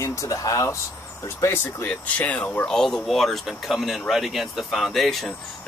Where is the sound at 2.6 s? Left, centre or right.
Centre.